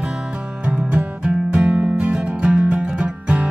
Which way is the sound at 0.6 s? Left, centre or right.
Right.